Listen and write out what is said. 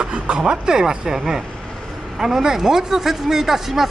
困っちゃいましたよね。もう一度説明いたします。